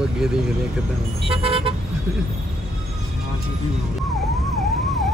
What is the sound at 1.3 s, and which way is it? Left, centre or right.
Vehicle, centre.